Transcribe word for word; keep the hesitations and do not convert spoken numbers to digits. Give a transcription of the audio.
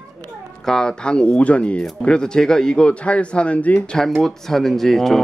가 당 오전이에요. 그래서 제가 이거 잘 사는지 잘못 사는지 좀.